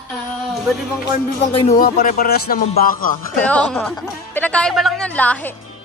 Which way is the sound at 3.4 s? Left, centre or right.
Centre.